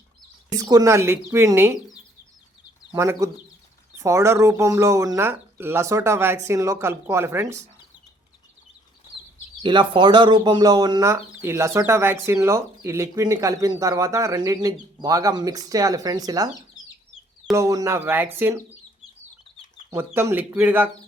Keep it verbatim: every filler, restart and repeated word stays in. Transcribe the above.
తీసుకున్న లిక్విడ్ని మనకు పౌడర్ రూపంలో ఉన్న లసోటా వ్యాక్సిన్లో కలుపుకోవాలి ఫ్రెండ్స్. ఇలా పౌడర్ రూపంలో ఉన్న ఈ లసోటా వ్యాక్సిన్లో ఈ లిక్విడ్ని కలిపిన తర్వాత రెండింటిని బాగా మిక్స్ చేయాలి ఫ్రెండ్స్. ఇలా లో ఉన్న వ్యాక్సిన్ మొత్తం లిక్విడ్గా.